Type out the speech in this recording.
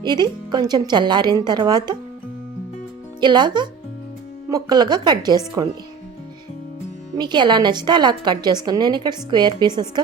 ఇది కొంచెం చల్లారిన తర్వాత ఇలాగ ముక్కలుగా కట్ చేసుకోండి. మీకు ఎలా నచ్చితే అలా కట్ చేసుకోండి. నేను ఇక్కడ స్క్వేర్ పీసెస్గా.